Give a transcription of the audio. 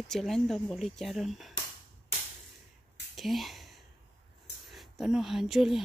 Txiav laib ntau npaum li cas rau. Ok, tau no hav ntsuag li.